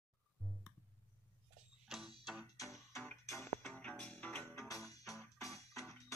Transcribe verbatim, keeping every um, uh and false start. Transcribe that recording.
(no speech)